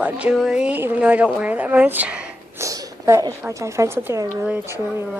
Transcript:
Love jewelry, even though I don't wear that much. But if like I find something I really truly love.